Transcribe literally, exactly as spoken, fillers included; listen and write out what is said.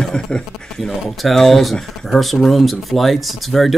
know, you know, hotels and rehearsal rooms and flights. It's very difficult.